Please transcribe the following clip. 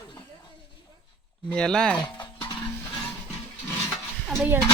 मेलाय. आता.